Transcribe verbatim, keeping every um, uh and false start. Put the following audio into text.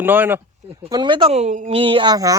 น้อยเนาะ มันไม่ต้องมีอาหาร